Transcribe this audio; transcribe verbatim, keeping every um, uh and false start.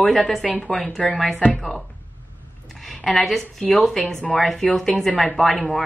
Always at the same point during my cycle. And I just feel things more. I feel things in my body more.